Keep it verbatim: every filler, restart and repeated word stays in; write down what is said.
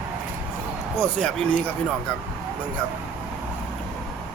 โอ้แซ่บอีหลีครับพี่น้องครับเบิ่งครับ